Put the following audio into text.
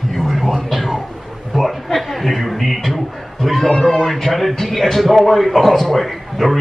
You would want to. But if you need to, please go through an enchanted tiki exit doorway across the way. During